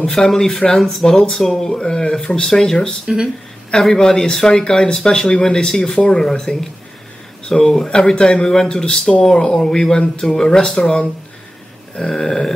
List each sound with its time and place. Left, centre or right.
0.0 s speech: centre
11.9 s speech: centre